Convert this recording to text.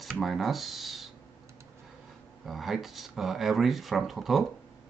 minus height average from total.